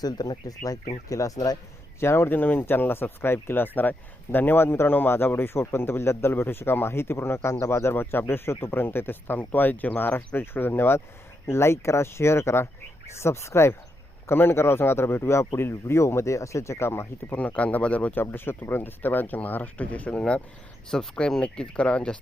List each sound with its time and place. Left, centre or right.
2.0 s speech: left
7.9 s speech: left
11.4 s speech: left
14.3 s speech: left
15.7 s speech: left
16.9 s speech: left
17.3 s speech: left
18.1 s speech: left
21.2 s speech: centre